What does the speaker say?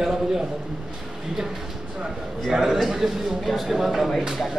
11 बजे आना तुम, ठीक है? 10:30 बजे फ्री होंगे, उसके बाद।